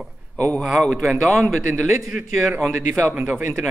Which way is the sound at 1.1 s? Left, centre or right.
Right.